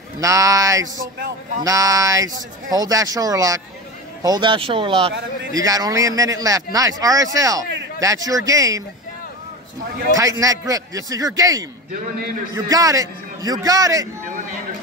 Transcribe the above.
Nice. Nice. Hold that shoulder lock. Hold that shoulder lock. You got only a minute left. Nice. RSL, that's your game. Tighten that grip. This is your game. You got it. You got it.